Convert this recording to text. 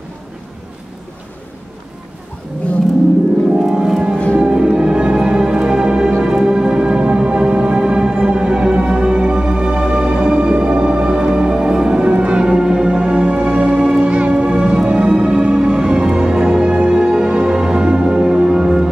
(no speech)